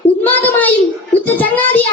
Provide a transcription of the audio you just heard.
ഉന്മാദമായും ഉറ്റ ചങ്ങാതിയായും.